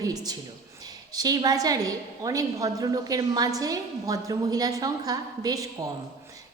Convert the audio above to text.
ভিড় ছিল। সেই বাজারে অনেক ভদ্রলোকের মাঝে ভদ্রমহিলার সংখ্যা বেশ কম।